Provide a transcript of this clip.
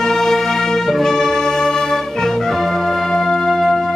(no speech)